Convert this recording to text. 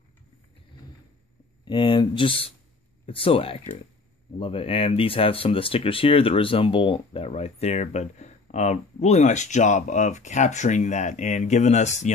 And just, it's so accurate. I love it. And these have some of the stickers here that resemble that right there. But really nice job of capturing that and giving us,